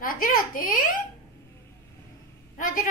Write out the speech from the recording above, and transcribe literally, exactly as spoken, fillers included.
Radhe Radhe Radhe.